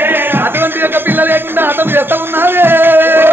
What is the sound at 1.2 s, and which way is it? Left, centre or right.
Music, right.